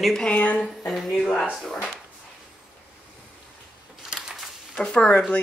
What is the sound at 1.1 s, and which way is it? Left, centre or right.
Speech, centre.